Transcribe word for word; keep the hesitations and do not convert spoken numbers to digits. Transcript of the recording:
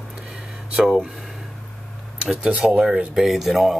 So this whole area is bathed in oil.